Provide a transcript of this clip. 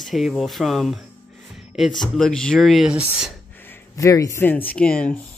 Table from its luxurious, very thin skin.